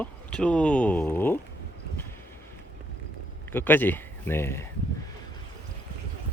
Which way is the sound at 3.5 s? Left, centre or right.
Centre.